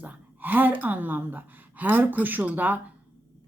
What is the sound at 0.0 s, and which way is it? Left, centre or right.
A woman's voice, right.